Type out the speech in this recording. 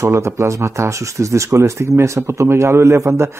Όλα τα πλάσματά σου στις δύσκολες στιγμές από το μεγάλο ελέφαντα.